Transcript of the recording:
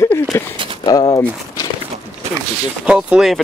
Hopefully if